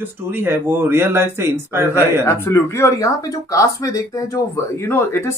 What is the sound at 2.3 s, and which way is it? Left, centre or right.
Speech, left.